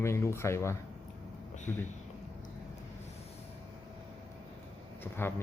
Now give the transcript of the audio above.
แม่งลูกใครวะ ดูดิ สภาพ